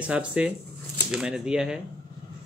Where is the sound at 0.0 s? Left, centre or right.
Centre.